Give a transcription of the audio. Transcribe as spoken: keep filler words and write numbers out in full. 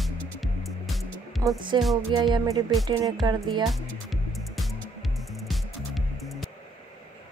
मुझसे हो गया या मेरे बेटे ने कर दिया।